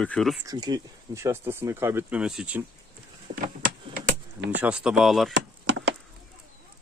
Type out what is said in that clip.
Döküyoruz. Çünkü nişastasını kaybetmemesi için nişasta bağlar.